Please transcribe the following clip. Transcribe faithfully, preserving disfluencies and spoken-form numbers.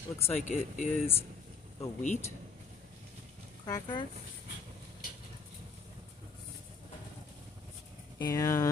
Looks like it is a wheat cracker. And